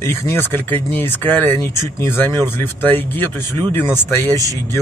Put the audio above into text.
Их несколько дней искали, они чуть не замерзли в тайге. То есть люди настоящие герои.